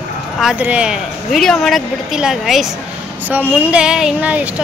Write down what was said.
ಆದರೆ ವಿಡಿಯೋ ಮಾಡೋಕ್ಕೆ ಬಿಡ್ತಿಲ್ಲ guys. So ಮುಂದೆ ಇನ್ನೂ ಎಷ್ಟೋ.